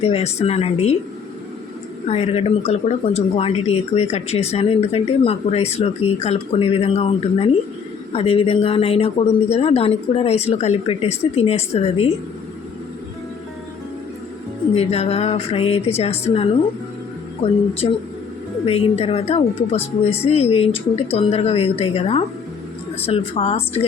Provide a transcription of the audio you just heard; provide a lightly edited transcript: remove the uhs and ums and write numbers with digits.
వేస్తున్నానండి. ఆ ఎర్రగడ్డ ముక్కలు కూడా కొంచెం క్వాంటిటీ ఎక్కువే కట్ చేశాను, ఎందుకంటే మాకు రైస్లోకి కలుపుకునే విధంగా ఉంటుందని. అదేవిధంగా నైనా కూడా ఉంది కదా, దానికి కూడా రైస్లో కలిపి పెట్టేస్తే తినేస్తుంది అది. ఇలాగా ఫ్రై అయితే చేస్తున్నాను. కొంచెం వేగిన తర్వాత ఉప్పు పసుపు వేసి వేయించుకుంటే తొందరగా వేగుతాయి కదా, అసలు ఫాస్ట్గా.